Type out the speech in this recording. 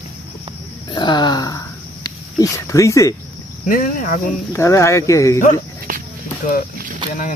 ইস, ধরেছে। নে নে, আগুন। দাদা, আগে কি? তো।